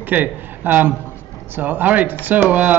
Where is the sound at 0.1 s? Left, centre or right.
Right.